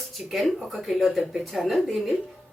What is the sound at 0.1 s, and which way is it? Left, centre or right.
A woman's voice, centre.